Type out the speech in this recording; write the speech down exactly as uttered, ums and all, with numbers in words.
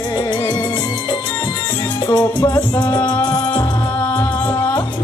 किसको पता।